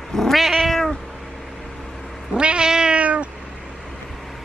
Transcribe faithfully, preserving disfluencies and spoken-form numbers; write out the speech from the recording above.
Meow. Meow.